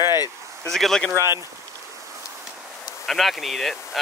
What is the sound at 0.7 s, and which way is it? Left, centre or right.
Speech, centre.